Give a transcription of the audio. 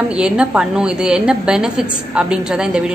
என்ன பண்ணும், இது என்ன பெனிஃபிட்ஸ் அப்படின்றத இந்த வீடியோ.